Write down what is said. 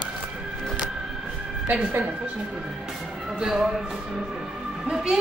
Παίρνει, παίρνει, αφού είναι.